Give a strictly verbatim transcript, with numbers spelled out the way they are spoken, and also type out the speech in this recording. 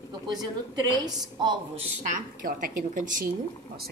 Tô cozinhando três ovos, tá? Aqui, ó, tá aqui no cantinho. Nossa.